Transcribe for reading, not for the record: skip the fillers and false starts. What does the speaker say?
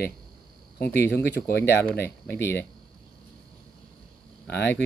Không tì xuống cái trục của bánh đà luôn này, bánh tì này. Đấy, quý.